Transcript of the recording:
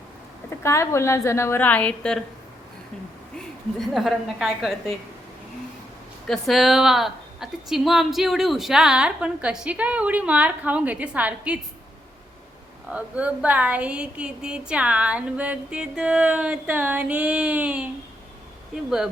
आता काय बोलणार, जनावरं आहेत तर जनावरांना काय कळतंय कसं. आता चिमू आमची एवढी हुशार, पण कशी काय एवढी मार खाऊन घेते सारखीच. अगं बाई, किती छान बघते तने ते.